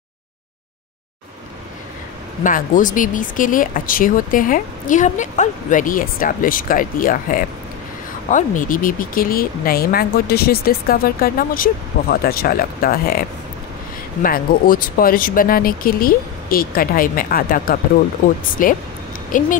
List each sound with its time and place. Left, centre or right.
2.4 s speech: left
14.2 s speech: left